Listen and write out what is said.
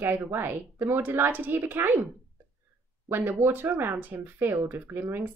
Gave away, the more delighted he became. When the water around him filled with glimmering